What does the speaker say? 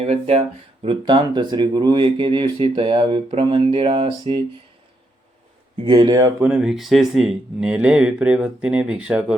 नैवेद्या वृत्तांत श्री गुरु एके दिवशी तया विप्रमंदिरासी गेले आपण भिक्षेसी, नेले विप्रे भक्तीने भिक्षा करून.